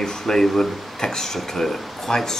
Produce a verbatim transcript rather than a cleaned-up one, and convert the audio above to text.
Flavored texture to it, quite.